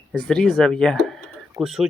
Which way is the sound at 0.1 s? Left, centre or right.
Centre.